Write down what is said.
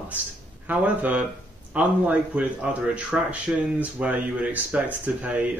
However, unlike with other attractions where you would expect to pay